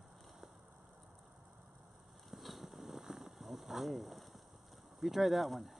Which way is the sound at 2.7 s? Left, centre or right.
Centre.